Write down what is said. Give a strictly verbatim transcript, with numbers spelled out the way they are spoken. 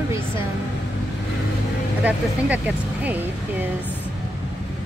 Reason that the thing that gets paid is.